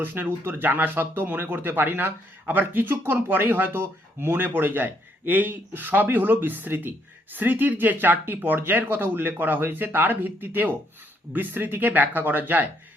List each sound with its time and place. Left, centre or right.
0.0 s speech: right